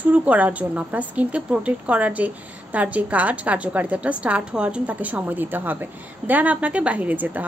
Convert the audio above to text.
শুরু করার জন্য, আপনার স্কিনকে প্রোটেক্ট করার যে তার যে কার্যকারিতাটা স্টার্ট হওয়ার জন্য তাকে সময় দিতে হবে। দেন আপনাকে বাইরে যেতে হবে।